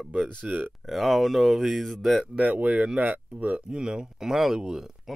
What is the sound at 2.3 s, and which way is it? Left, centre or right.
Speech, right.